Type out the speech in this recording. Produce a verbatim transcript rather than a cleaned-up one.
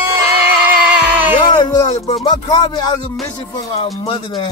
Y'all ain't realize it, bro. My car been out of commission for about a month and a